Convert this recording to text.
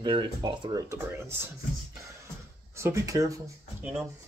Very all throughout the brands. So be careful, you know?